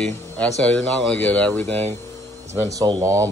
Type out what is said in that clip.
Like I said, you're not going to get everything. It's been so long.